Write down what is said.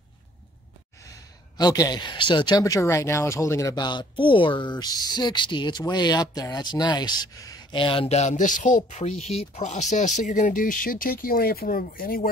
Okay, so the temperature right now is holding at about 460. It's way up there. That's nice. And this whole preheat process that you're going to do should take you anywhere